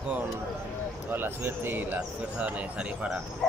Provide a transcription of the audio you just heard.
Con toda la suerte y la fuerza necesaria para